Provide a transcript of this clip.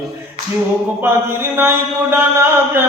কি হোক পাখির নাই কো ডানা।